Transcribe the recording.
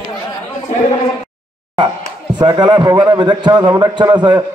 సకల భువన విచక్షణ సంరక్షణ.